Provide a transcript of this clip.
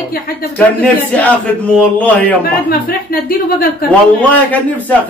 يا حاج. كان نفسي اخدمه والله يا بعد ما فرحنا اديله بقى الكرتونه. والله كان نفسي.